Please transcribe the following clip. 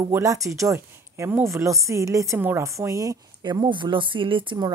Látijọ́ ẹ move lọ sí ilé tí mo rà fún yín, ẹ move lọ sí ilé tí mo rà.